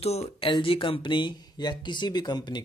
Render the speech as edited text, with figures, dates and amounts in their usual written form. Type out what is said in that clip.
तो LG company या किसी भी कंपनी।